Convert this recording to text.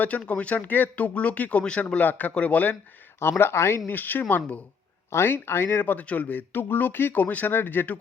নির্বাচন কমিশনকে তুগলকি কমিশন বলে আখ্যা করে বলেন, আমরা আইন নিশ্চয়ই মানব, আইন আইনের পথে চলবে। তুগলকি কমিশনের যেটুকু